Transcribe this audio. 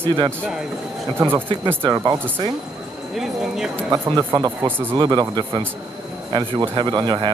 See that in terms of thickness they're about the same, but from the front of course there's a little bit of a difference, and if you would have it on your hand.